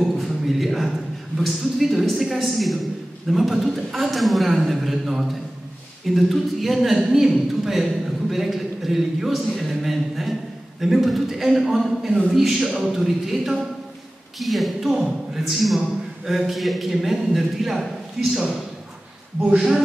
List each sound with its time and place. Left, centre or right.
0.0 s a sound: centre
1.4 s speech: centre
19.4 s speech: right